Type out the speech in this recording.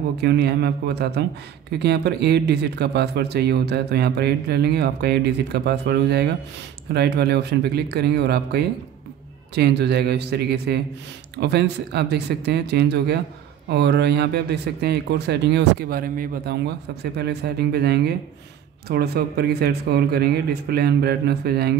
वो क्यों नहीं आया मैं आपको बताता हूँ, क्योंकि यहाँ पर 8 डिजिट का पासवर्ड चाहिए होता है। तो यहाँ पर 8 ले लेंगे, आपका 8 डिजिट का पासवर्ड हो जाएगा। राइट वाले ऑप्शन पे क्लिक करेंगे और आपका ये चेंज हो जाएगा इस तरीके से। और फ्रेंड्स आप देख सकते हैं चेंज हो गया। और यहाँ पे आप देख सकते हैं एक और सेटिंग है, उसके बारे में भी बताऊँगा। सबसे पहले सेटिंग पे जाएंगे, थोड़ा सा ऊपर की साइड स्क्रॉल करेंगे, display and brightness पे जाएंगे।